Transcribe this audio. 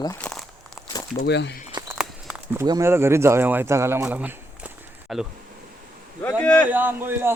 बघूया बघूया, म्हणजे आता घरीच जाऊया, वैताग आला मला पण. हॅलो. या आंघोळीला.